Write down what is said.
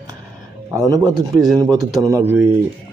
Alò nou pran tout plezi, nou pran tout tan nou n ap jwe.